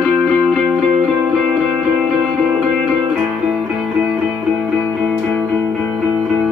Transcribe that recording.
(no speech)